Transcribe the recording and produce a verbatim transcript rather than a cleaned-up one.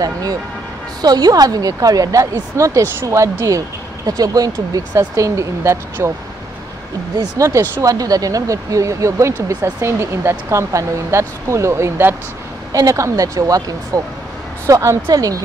Than you. So you having a career, that it's not a sure deal that you're going to be sustained in that job. It's not a sure deal that you're not going to, you, you're going to be sustained in that company or in that school or in that any company that you're working for. So I'm telling you.